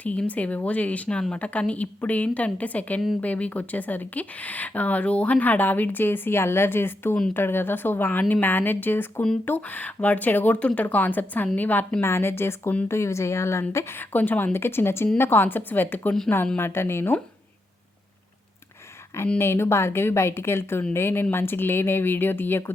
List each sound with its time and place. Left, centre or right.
0.0 s a woman's voice: left
12.0 s a woman's voice: left
12.9 s a woman's voice: left
13.9 s speech: left
16.6 s speech: left
19.4 s a woman's voice: left